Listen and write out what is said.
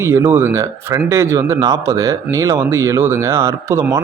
70ங்க. Frontage வந்து 40, நீளம் வந்து 70ங்க. அற்புதமான.